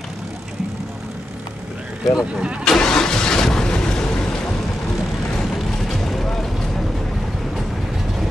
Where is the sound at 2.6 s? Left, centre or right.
Centre.